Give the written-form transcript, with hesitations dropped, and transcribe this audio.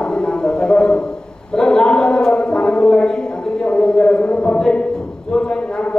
हामीले नाम दर्ता गर्छौँ। र नाम दर्ता गर्न जानको लागि हामीले के अनुरोध गरेका छौँ, प्रत्येक जो चाहिँ नाम।